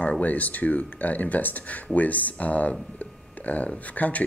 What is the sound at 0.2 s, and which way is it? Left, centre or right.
Speech, left.